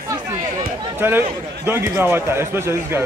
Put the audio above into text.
Charlie, don't give them water, especially this guy.